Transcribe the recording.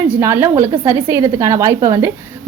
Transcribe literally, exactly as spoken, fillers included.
நாளில் உங்களுக்கு சரி செய்யறதுக்கான வாய்ப்பை வந்து.